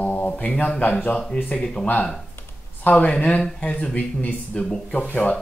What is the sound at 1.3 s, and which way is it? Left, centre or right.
Speech, centre.